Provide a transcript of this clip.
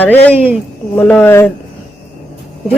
এই মনে হয়।